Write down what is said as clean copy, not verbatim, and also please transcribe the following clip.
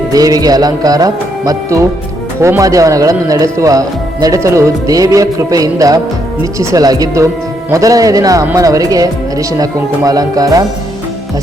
ದೇವಿಗೆ ಅಲಂಕಾರ ಮತ್ತು ಹೋಮಾದಿಹವನಗಳನ್ನು ನಡೆಸಲು ದೇವಿಯ ಕೃಪೆಯಿಂದ ನಿಶ್ಚಯಿಸಲಾಗಿದ್ದು, ಮೊದಲನೇ ದಿನ ಅಮ್ಮನವರಿಗೆ ಅರಿಶಿನ ಕುಂಕುಮ ಅಲಂಕಾರ.